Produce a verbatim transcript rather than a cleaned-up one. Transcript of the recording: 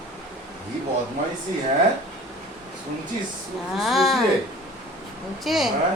কি বদমাইশি! হ্যাঁ, শুনছিস? হ্যাঁ। শুনছে। হ্যাঁ।